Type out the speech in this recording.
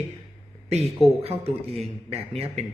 ตีโกเข้าตัวเองแบบนี้เป็น